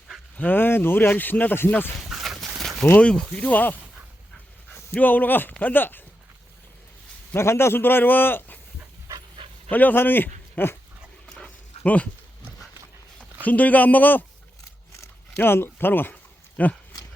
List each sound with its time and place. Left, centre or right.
0.3 s speech: left
2.0 s livestock: centre
2.6 s a sound: centre
3.0 s speech: centre
4.9 s speech: left
7.3 s a man's voice: left
9.6 s speech: left
11.3 s dog: centre
13.4 s speech: left
15.4 s a man's voice: left